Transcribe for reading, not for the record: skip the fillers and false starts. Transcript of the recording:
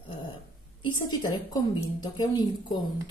Il Sagittario è convinto che un incontro